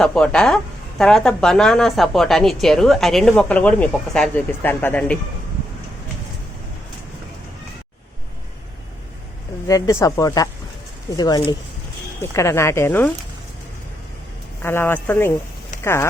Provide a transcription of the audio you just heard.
సపోటా, తర్వాత బనానా సపోటా అని ఇచ్చారు. ఆ రెండు మొక్కలు కూడా మీకు ఒక్కసారి చూపిస్తాను పదండి. రెడ్ సపోటా ఇదిగోండి, ఇక్కడ నాటాను, అలా వస్తుంది. ఇంకా.